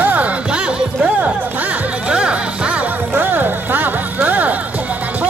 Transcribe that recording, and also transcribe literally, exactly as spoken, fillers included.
박수, 박수, 박수, 박수.